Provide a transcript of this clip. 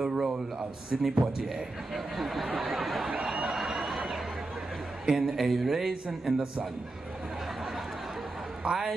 The role of Sidney Poitier in A Raisin in the Sun. I